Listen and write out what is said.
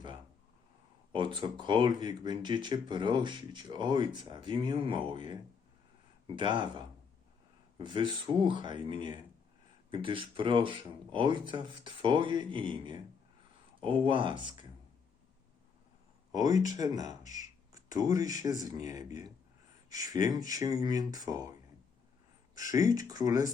Wam. O cokolwiek będziecie prosić Ojca w imię moje, da wam. Wysłuchaj mnie, gdyż proszę Ojca w Twoje imię o łaskę. Ojcze nasz, któryś jest w niebie, święć się imię Twoje. Przyjdź królestwo.